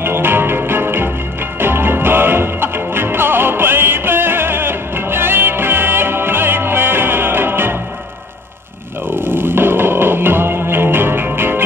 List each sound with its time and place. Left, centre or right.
0.0 s music: right
9.0 s music: right